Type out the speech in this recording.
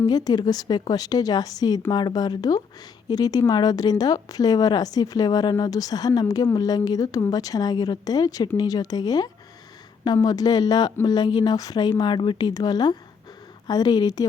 ಹೀಗೆ ತಿರುಗಿಸ್ಬೇಕು ಅಷ್ಟೇ, ಜಾಸ್ತಿ ಇದು ಮಾಡಬಾರ್ದು. ಈ ರೀತಿ ಮಾಡೋದ್ರಿಂದ ಫ್ಲೇವರ್, ಹಸಿ ಫ್ಲೇವರ್ ಅನ್ನೋದು ಸಹ ನಮಗೆ ಮುಲ್ಲಂಗಿದು ತುಂಬ ಚೆನ್ನಾಗಿರುತ್ತೆ ಚಟ್ನಿ ಜೊತೆಗೆ. ನಾವು ಮೊದಲೇ ಎಲ್ಲ ಮುಲ್ಲಂಗಿನ ಫ್ರೈ ಮಾಡಿಬಿಟ್ಟಿದ್ವಲ್ಲ, ಆದರೆ ಈ ರೀತಿ.